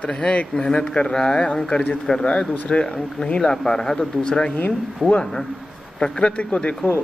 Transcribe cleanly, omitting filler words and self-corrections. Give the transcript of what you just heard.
हैं, एक मेहनत कर रहा है, अंक अर्जित कर रहा है, दूसरे अंक नहीं ला पा रहा, तो दूसरा हीन हुआ ना। प्रकृति को देखो।